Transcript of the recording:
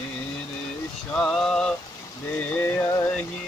इरशाद।